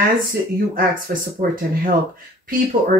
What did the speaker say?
As you ask for support and help, people are